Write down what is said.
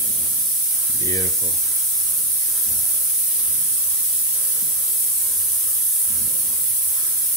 Beautiful.